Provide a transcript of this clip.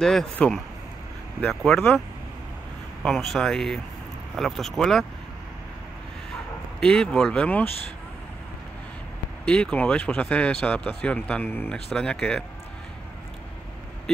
De zoom, ¿de acuerdo? Vamos ahí a la autoescuela y volvemos. Y como veis, pues hace esa adaptación tan extraña que...